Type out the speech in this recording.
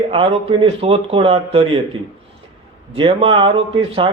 આરોપીની શોધખોળ હાથ ધરી હતી, જેમાં આરોપી.